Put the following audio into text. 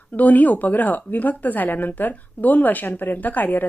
दोन्ही उपग्रह विभक्त झाल्यानंतर 2 वर्षांपर्यंत कार्यरत.